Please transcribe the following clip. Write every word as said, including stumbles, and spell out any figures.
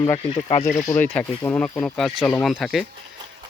আমরা কিন্তু কাজের উপরেই থাকি, কোনো না কোনো কাজ চলমান থাকে।